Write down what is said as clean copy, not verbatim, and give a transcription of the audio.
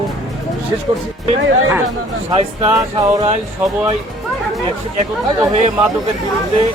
শেষ করছি। শায়েস্তা শাহরাইল সবাই একত্রিত হয়ে মাদকের বিরুদ্ধে।